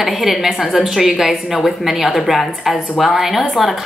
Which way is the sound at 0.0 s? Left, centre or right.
Centre.